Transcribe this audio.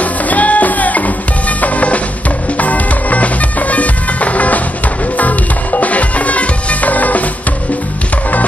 Yeah!